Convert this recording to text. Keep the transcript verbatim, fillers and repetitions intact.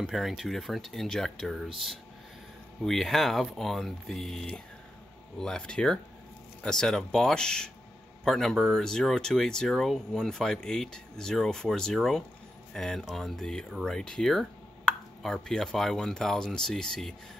Comparing two different injectors. We have on the left here a set of Bosch, part number zero two eight zero one five eight zero four zero, and on the right here, R P F I one thousand C C.